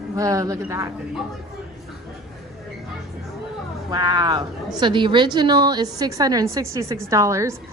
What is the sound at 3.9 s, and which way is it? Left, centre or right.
A woman's voice, centre.